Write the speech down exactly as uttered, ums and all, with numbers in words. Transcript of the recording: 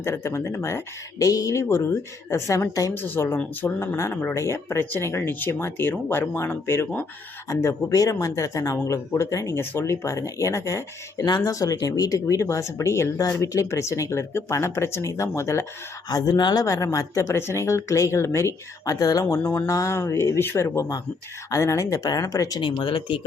மந்திரத்தை வந்து நம்ம டெய்லி ஒரு செவன் டைம்ஸ் சொல்லணும். சொன்னோம்னா நம்மளுடைய பிரச்சனைகள் நிச்சயமாக தீரும், வருமானம் பெருகும். அந்த குபேர மந்திரத்தை நான் உங்களுக்கு கொடுக்குறேன், நீங்கள் சொல்லி பாருங்கள். எனக்கு நான் தான் சொல்லிட்டேன், வீட்டுக்கு வீடு வாசப்படி எல்லார் வீட்லேயும் பிரச்சனைகள் இருக்குது. பண பிரச்சனை தான் முதல்ல. அதனால வர்ற மற்ற பிரச்சனைகள் கிளைகள் மாரி மற்றதெல்லாம் ஒன்று ஒன்றா விஸ்வரூபமாகும். அதனால் இந்த பண பிரச்சனையை முதல்ல தீர்க்க.